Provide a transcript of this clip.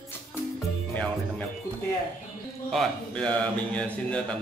Mèo này là mèo cute. Rồi, bây giờ mình xin tạm.